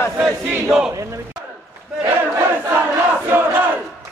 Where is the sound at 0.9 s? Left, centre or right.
Right.